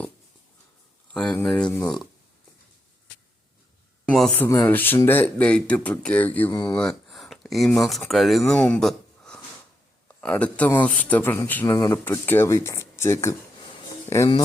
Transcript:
അറിയാൻ കഴിയുന്നത്. ഈ മാസം ഇലക്ഷന്റെ ഡേറ്റ് പ്രഖ്യാപിക്കുന്നത് ഈ മാസം കഴിയുന്ന മുമ്പ് അടുത്ത മാസത്തെ പെൻഷനും കൂടെ പ്രഖ്യാപിച്ചേക്കും എന്ന്.